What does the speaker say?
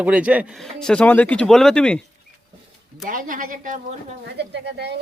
করেছে, সে সম্বন্ধে কিছু বলবে তুমি? দেয় না 1000 টাকা বলবে। 1000 টাকা দেয়।